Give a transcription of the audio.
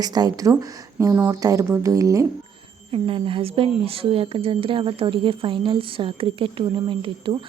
ಇದ್ರು. ನೀವು ನೋಡ್ತಾ ಇರ್ಬೋದು ಇಲ್ಲಿ. ನನ್ನ ಹಸ್ಬೆಂಡ್ ಮಿಸ್ಸು, ಯಾಕಂತಂದರೆ ಅವತ್ತು ಅವರಿಗೆ finals cricket tournament ಇತ್ತು.